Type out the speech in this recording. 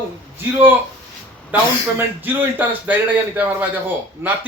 Zero down payment, zero interest, direct আইয়া নিতে পারবা। দেখো, নাতি।